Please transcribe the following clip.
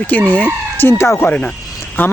নিয়ে চিন্তাও করে না।